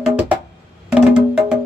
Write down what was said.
(no speech)